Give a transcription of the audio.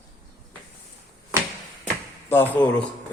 Daxil oluruq.